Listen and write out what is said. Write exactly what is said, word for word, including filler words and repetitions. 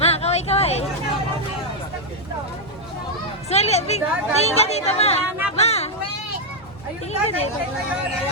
Ma, kaway kaway. Smile, big- tingin ka dito, ma. Ma. Tingin ka dito.